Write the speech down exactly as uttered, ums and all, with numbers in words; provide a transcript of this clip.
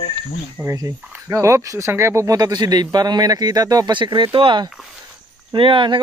Okay, sige. Go. Oops, saan kaya pupunta to si Dave? Parang may nakita to, pasikreto ah. Ano yan? Saan